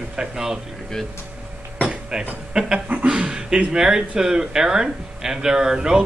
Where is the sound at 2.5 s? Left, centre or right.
Centre.